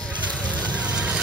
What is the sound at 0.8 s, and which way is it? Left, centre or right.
Vehicle, right.